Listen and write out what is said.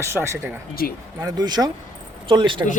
480 টাকা। জি। মানে 240 টাকা।